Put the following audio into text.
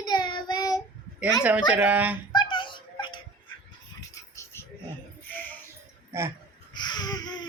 ಏನು ಸಮಾಚಾರ? ಹಾಂ.